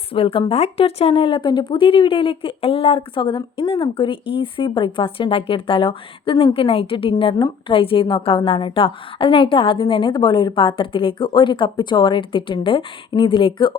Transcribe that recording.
Welcome back to our channel. അപ്പോൾ എന്റെ പുതിയൊരു വീഡിയോയിലേക്ക് എല്ലാവർക്കും സ്വാഗതം. ഇന്ന് നമുക്കൊരു ഈസി ബ്രേക്ക്ഫാസ്റ്റ് ഉണ്ടാക്കിയെടുത്താലോ. ഇത് നിങ്ങൾക്ക് നൈറ്റ് ഡിന്നറിനും ട്രൈ ചെയ്ത് നോക്കാവുന്നതാണ് കേട്ടോ. അതിനായിട്ട് ആദ്യം തന്നെ ഇതുപോലെ ഒരു പാത്രത്തിലേക്ക് ഒരു കപ്പ് ചോറ് എടുത്തിട്ടുണ്ട്. ഇനി ഇതിലേക്ക്